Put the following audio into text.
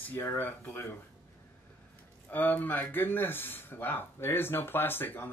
Sierra Blue. Oh my goodness. Wow, there is no plastic on